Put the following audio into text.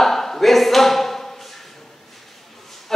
वे सब।